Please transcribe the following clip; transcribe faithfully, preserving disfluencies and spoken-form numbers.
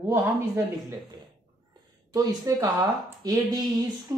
वो हम इधर लिख लेते हैं। तो इसने कहा A D is to.